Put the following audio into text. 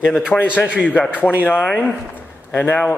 In the 20th century, you've got 29, and now